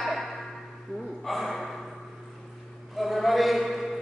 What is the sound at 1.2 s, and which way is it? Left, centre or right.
Speech, centre.